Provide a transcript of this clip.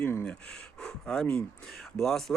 Амінь. Благословен.